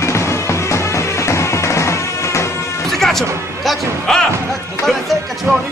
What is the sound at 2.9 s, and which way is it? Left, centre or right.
Music, centre.